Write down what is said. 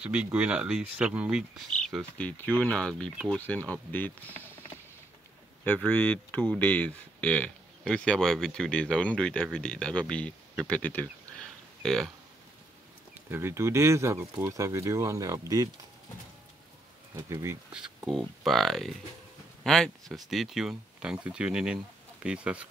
To be going at least 7 weeks, so stay tuned. I'll be posting updates every 2 days. Yeah, let me see about every 2 days. I wouldn't do it every day. That gonna be repetitive. Yeah, every 2 days I will post a video on the update as the weeks go by. Alright, so stay tuned. Thanks for tuning in. Please subscribe.